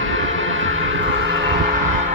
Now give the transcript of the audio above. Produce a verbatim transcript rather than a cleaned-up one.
(no speech)